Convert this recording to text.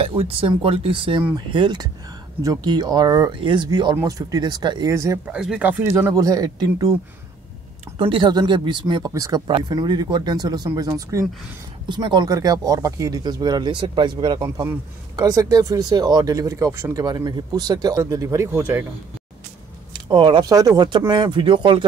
With same quality same health, जो कि और एज भी ऑलमोस्ट 50 डेज का एज है। प्राइस भी काफ़ी रिजनेबल है, 18 to 20,000 के बीच में पपीज़ का price. If anybody required then sellers number on screen, उसमें कॉल करके आप और बाकी डिटेल्स वगैरह ले सकते, प्राइस वगैरह कंफर्म कर सकते हैं फिर से, और डिलीवरी के ऑप्शन के बारे में भी पूछ सकते हैं और डिलीवरी हो जाएगा। और आप चाहे तो व्हाट्सएप में वीडियो कॉल।